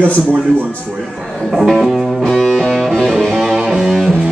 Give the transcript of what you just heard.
Got some more new ones for you.